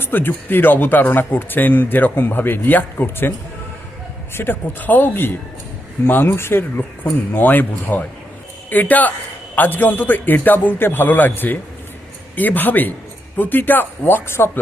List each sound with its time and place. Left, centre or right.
0.0 s speech: left
4.4 s a man's voice: left